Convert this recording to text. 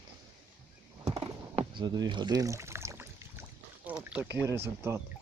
За 2 години. От такий результат.